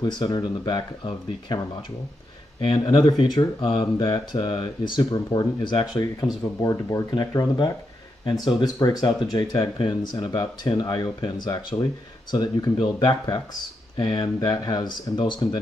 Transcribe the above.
Centered on the back of the camera module. And another feature that is super important is actually it comes with a board-to-board connector on the back. And so this breaks out the JTAG pins and about 10 I/O pins actually, so that you can build backpacks, and those can then